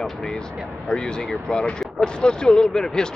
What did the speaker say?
Companies are using your product. Let's do a little bit of history.